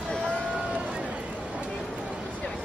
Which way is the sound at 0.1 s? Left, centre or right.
Left.